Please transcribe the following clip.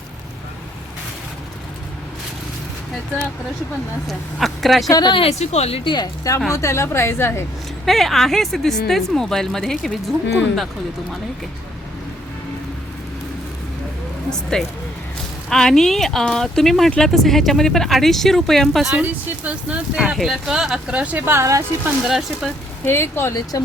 ह्याचं 1150 आहे. 1100. खरं ह्याची क्वालिटी आहे, त्यामुळे त्याला प्राइस आहे. नाही आहे, असं दिसतंयच मोबाईलमध्ये. हे की मी झूम करून दाखवते तुम्हाला. हे काय मस्त आहे. आणि तुम्ही म्हटला तसं ह्याच्यामध्ये पण 250 रुपयांपासून 250 पासून ते आहे. आपल्याकडं 1100, 1200, 1500 पण हे कॉलेजच्या.